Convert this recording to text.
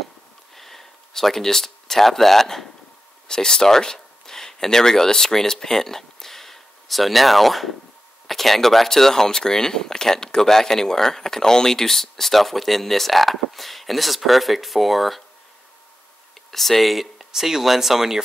So I can just tap that, say start, and there we go, this screen is pinned. So now I can't go back to the home screen, I can't go back anywhere, I can only do stuff within this app. And this is perfect for, say you lend someone your